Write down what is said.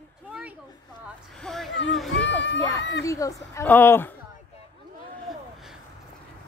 Illegal spot. Illegal spot. Yeah, illegal spot. Oh.